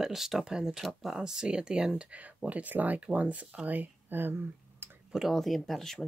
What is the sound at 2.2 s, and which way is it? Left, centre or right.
Speech, right.